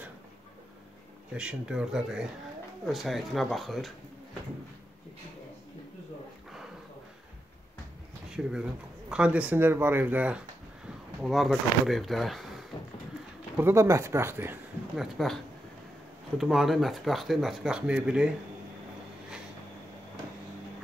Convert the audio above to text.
5-in 4-dədir. Öz həyətinə baxır. Fikir verin. Kondisioner var evdə. Onlar da qalır evdə. Burada da mətbəxdir. Mətbəx, xudmani mətbəxdir, mətbəx mebeli.